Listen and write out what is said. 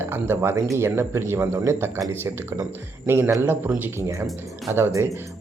அந்த வதங்கி எண்ணெய் பிரிஞ்சு வந்தோடனே தக்காளி சேர்த்துக்கணும். நீங்கள் நல்லா புரிஞ்சுக்கிங்க. அதாவது